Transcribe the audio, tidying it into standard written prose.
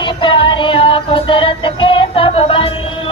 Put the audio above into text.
प्यारिया कुदरत के सब बंदे।